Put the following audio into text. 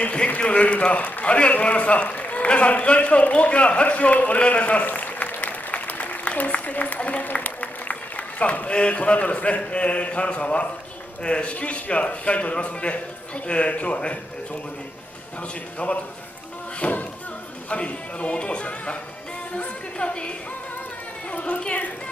元気の出る歌、ありがとうございました。皆さん、今一度大きな拍手をお願いいたします。恐縮です。ありがとうございます。さあ、この後ですね、川野さんは、始球式が控えておりますので、はい、今日はね、存分に楽しんで頑張ってください。神、音もしないな。よろしく、カディ。もう動けん。